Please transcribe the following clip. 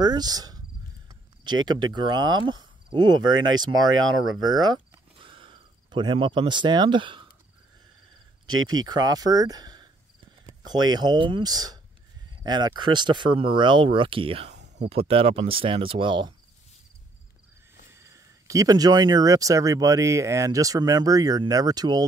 Jacob deGrom. Ooh, a very nice Mariano Rivera. Put him up on the stand. JP Crawford, Clay Holmes, and a Christopher Morel rookie. We'll put that up on the stand as well. Keep enjoying your rips, everybody, and just remember, you're never too old.